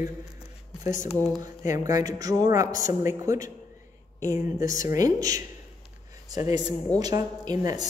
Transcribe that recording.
First of all, there I'm going to draw up some liquid in the syringe. So there's some water in that.